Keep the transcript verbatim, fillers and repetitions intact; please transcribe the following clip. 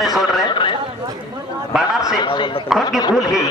Shot रे बानार से खन के गोल ही।